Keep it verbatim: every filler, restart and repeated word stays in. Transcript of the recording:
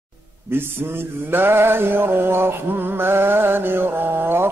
بِسْمِ اللَّهِ الرَّحْمَٰنِ الرَّحِيمِ.